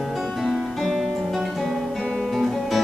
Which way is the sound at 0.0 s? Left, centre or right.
Centre.